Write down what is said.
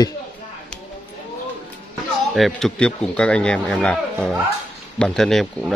Em trực tiếp cùng các anh em em làm. Bản thân em cũng đã.